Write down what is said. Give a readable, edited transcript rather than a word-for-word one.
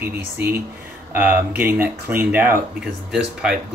HPVC, getting that cleaned out because this pipe